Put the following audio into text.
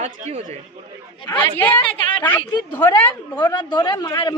আজ কি হয়েছে? আজকে রাত্রি ধরে ভোর ধরে মার।